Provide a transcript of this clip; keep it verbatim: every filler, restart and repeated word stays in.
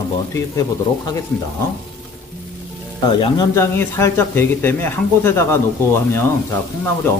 한번 투입해 보도록 하겠습니다. 자, 양념장이 살짝 되기 때문에 한 곳에다가 놓고 하면 자, 콩나물이